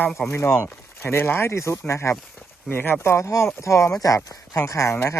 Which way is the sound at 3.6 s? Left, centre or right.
Left.